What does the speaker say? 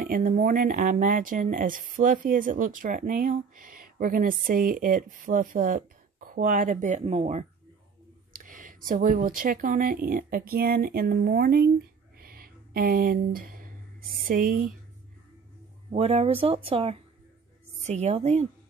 In the morning, I imagine as fluffy as it looks right now, we're going to see it fluff up quite a bit more. So we will check on it again in the morning and see what our results are. See y'all then.